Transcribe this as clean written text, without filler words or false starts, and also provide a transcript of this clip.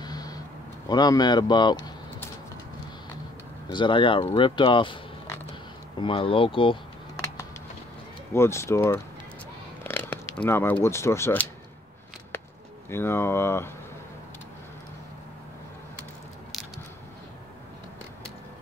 What I'm mad about is that I got ripped off from my local wood store. I'm not my wood store, sorry. You know,